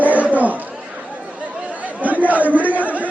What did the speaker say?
போகட்டும். தம்பி, அதை விடுங்க.